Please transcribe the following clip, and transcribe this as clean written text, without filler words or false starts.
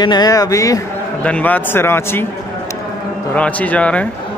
Train है अभी धनबाद से रांची, तो रांची जा रहे हैं।